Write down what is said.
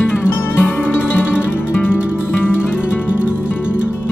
(no speech)